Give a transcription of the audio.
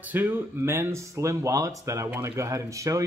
Two men's slim wallets that I want to go ahead and show